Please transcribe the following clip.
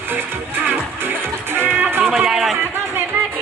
นี่บรรยายหน่อย ก็เป็นหน้าที่